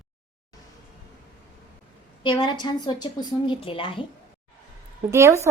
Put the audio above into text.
देवाला छान स्वच्छ पुसून घेतलेला आहे. देव.